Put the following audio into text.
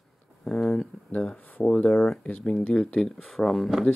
And the folder is being deleted from this.